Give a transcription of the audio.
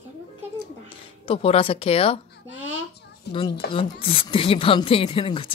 생각해준다. 또 보라색 해요? 네. 눈땡이 밤땡이 되는 거죠.